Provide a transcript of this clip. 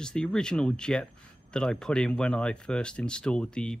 It's the original jet that I put in when I first installed the